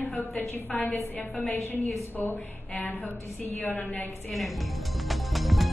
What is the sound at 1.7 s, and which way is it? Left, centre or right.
Speech, left.